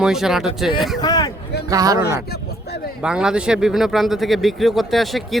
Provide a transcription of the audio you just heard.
মহিষের হাট হচ্ছে কাহারোল হাট। বাংলাদেশের বিভিন্ন প্রান্ত থেকে বিক্রি করতে আসে। কি।